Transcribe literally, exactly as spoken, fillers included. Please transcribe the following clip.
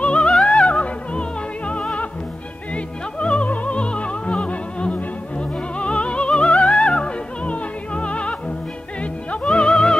Gioia e d'amore, e d'amore.